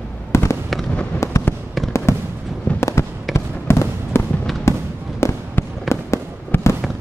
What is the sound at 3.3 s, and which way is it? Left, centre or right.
Fireworks, left.